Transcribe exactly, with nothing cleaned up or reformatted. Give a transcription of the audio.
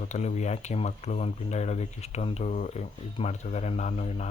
ಗೊತ್ತಿಲ್ಲ ಯಾಕೆ ಮಕ್ಕಳು ಒಂದು ಪಿಂಡ ಇಡೋದಕ್ಕೆ ಇಷ್ಟೊಂದು ಇದು ಮಾಡ್ತಿದ್ದಾರೆ. ನಾನು.